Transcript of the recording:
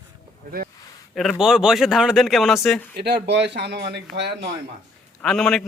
এটার বয়সের ধারণা দেন কেমন আছে? এটার বয়স আনুমানিক ভাইয়া 9 মাস। আনুমানিক।